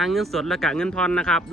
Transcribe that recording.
เงินสดและกะเงินผ่อนนะครับ